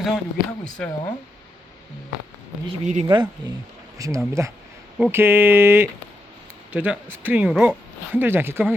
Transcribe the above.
여기 하고 있어요. 22일인가요? 예, 보시면 나옵니다. 오케이. 짜잔, 스프링으로 흔들리지 않게끔 하겠습니다.